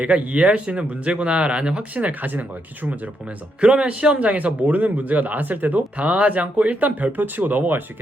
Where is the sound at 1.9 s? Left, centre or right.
Right.